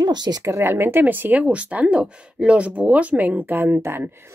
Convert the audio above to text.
Si es que realmente me sigue gustando. Los búhos me encantan.